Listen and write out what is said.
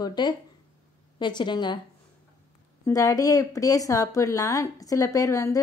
போட்டு வச்சிடுங்க. இந்த அடையை இப்படியே சாப்பிடலாம். சில பேர் வந்து